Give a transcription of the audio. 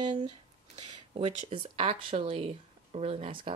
Which is actually really nice. Got